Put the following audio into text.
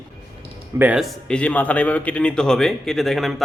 ব্যাস, এই যে মাথাটা এইভাবে কেটে নিতে হবে। কেটে দেখেন আমি।